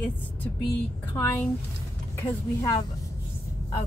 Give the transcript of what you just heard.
It's to be kind because we have a